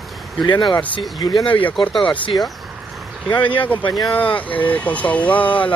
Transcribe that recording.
Juliana Villacorta García, quien ha venido acompañada con su abogada, la